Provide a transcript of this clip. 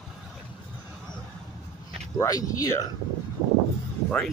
Right here. Right.